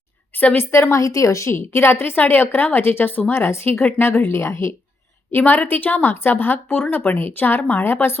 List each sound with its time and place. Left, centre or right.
0.3 s a woman's voice: left
0.6 s a woman's voice: left
3.3 s a woman's voice: left
5.5 s a woman's voice: left